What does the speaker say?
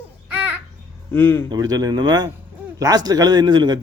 அப்படி சொல்லு. என்னம்மா லாஸ்ட்டில் கழுதை என்ன சொல்லுங்க?